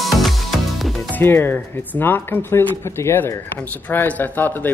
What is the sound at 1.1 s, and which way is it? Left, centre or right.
Speech, left.